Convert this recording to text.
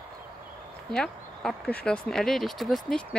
Ja, abgeschlossen, erledigt. Du wirst nicht mehr.